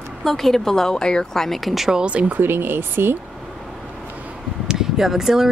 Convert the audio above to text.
Located below are your climate controls, including AC. You have auxiliary